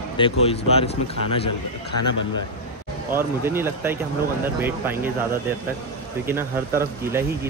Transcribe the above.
देखो इस बार इसमें खाना बन रहा है। और मुझे नहीं लगता है कि हम लोग अंदर बैठ पाएंगे ज़्यादा देर तक, क्योंकि ना हर तरफ गीला ही।